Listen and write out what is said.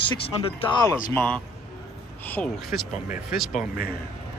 $600, ma. Oh, fist bump man, fist bump man.